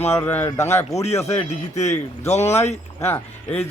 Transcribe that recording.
আমার ডাঙায় পড়ি আছে, ডিগিতে জল নাই। হ্যাঁ, এই।